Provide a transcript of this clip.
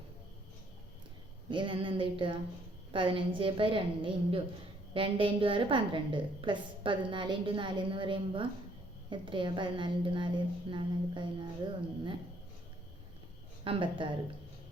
ഇതിൽ നിന്ന് എന്ത് കിട്ടുക? 15/2 into 2 into 6 12 plus 14 into 4 എന്ന് പറയുമ്പോൾ എത്രയാണ്? 14 ഇൻറ്റു 4, 4 4 16, 1 56.